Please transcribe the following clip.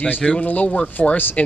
He's doing a little work for us.